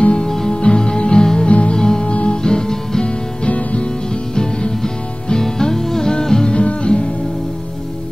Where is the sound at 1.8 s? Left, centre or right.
Left.